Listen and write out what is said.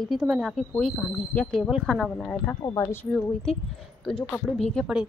थी तो मैंने आके कोई काम नहीं किया, केवल खाना बनाया था। और बारिश भी हो गई थी तो जो कपड़े भीगे पड़े।